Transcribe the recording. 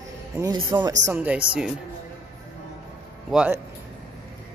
I need to film it someday soon. What?